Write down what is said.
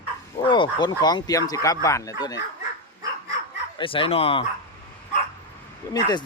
โอ้ขนของเตรียมสิกลับบ้านแล้วตัวนี้ ไปไสนอ มีแต่